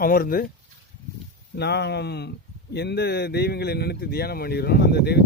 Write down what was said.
அமர்ந்து நாம் எந்த தெய்வங்களை நினைத்து தியானம் பண்ணுகிறோமோ அந்த தெய்வ.